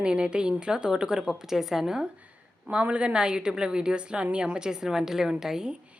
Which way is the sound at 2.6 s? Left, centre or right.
Right.